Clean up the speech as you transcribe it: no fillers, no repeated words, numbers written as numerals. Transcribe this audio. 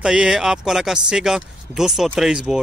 ये है आपको का सेगा 223 बोर।